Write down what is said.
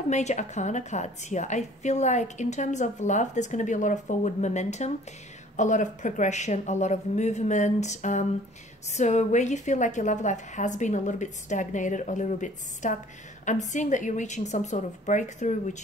Major Arcana cards here. I feel like in terms of love, there's going to be a lot of forward momentum, a lot of progression, a lot of movement. So where you feel like your love life has been a little bit stagnated or a little bit stuck, I'm seeing that you're reaching some sort of breakthrough, which